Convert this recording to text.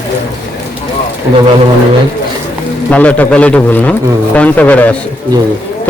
এটা ভালো মানের ব্যাগ। ভালো একটা কোয়ালিটি ফুল না? কয়েন পকেটে আছে। জি।